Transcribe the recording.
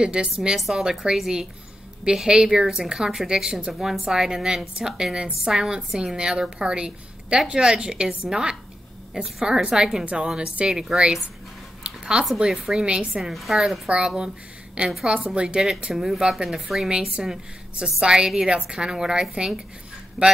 To dismiss all the crazy behaviors and contradictions of one side and then silencing the other party. That judge is not, as far as I can tell, in a state of grace. Possibly a Freemason and part of the problem, and possibly did it to move up in the Freemason society. That's kind of what I think. But